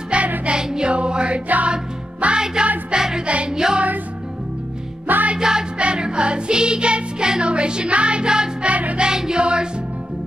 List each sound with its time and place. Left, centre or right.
0.1 s music: right
2.9 s music: centre
5.0 s music: right
5.4 s music: centre
8.6 s music: right
9.0 s music: centre